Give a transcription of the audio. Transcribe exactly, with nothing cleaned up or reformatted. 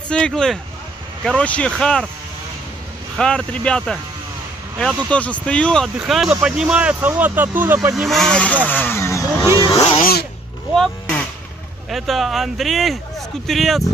Циклы. Короче, hard. Hard, ребята. Я тут тоже стою, отдыхаю. Поднимается, вот оттуда поднимаются другие. Оп. Это Андрей, скутерец.